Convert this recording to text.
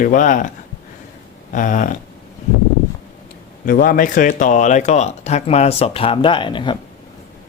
หรือว่าไม่เคยต่ออะไรก็ทักมาสอบถามได้นะครับ